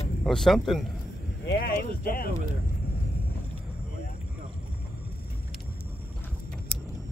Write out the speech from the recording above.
Or something. Yeah, it was down over there. Yeah.